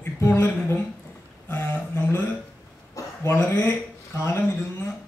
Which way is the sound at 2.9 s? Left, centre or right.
Left.